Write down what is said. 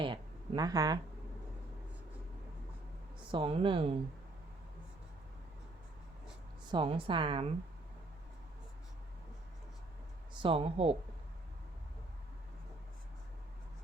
8 นะคะ 21 23 26